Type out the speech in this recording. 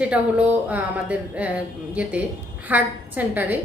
সেটা হলো আমাদের ইয়েতে হার্ট সেন্টারে।